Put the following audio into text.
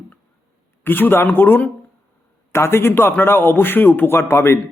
কিছু দান করুন, তাতে কিন্তু আপনারা অবশ্যই উপকার পাবেন।